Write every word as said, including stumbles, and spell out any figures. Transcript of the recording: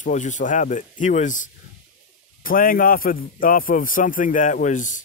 Useful habit. He was playing off of off of something that was.